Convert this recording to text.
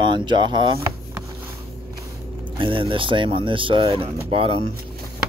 Jaha. And then the same on this side and the bottom.